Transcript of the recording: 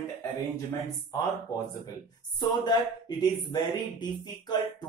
Arrangements are possible, so that it is very difficult to